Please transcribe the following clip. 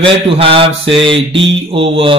Were to have, say, d over